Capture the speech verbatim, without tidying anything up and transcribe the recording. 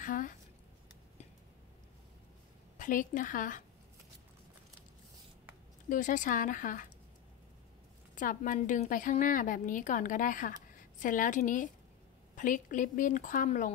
คะ พลิกนะคะ ดูช้าๆนะคะ จับมันดึงไปข้างหน้าแบบนี้ก่อนก็ได้ค่ะ เสร็จแล้วทีนี้ พลิกริบบิ้นคว่ำลง